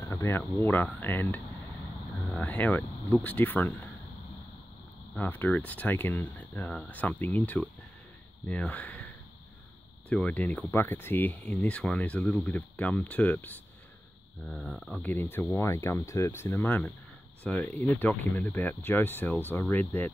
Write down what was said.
About water and how it looks different after it's taken something into it. Now, two identical buckets here. In this one is a little bit of gum turps. I'll get into why gum turps in a moment. So in a document about Joe cells, I read that